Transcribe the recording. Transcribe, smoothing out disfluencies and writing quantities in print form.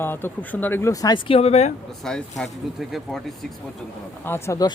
তো খুব সুন্দর। এগুলো সাইজ কি হবে ভাইয়া? সাইজ 32 থেকে 46 পর্যন্ত হবে। আচ্ছা।